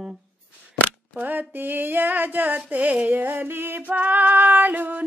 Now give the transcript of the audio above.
ಪತಿಯ ಜೊತೆಯಲಿ ಬಾಳು.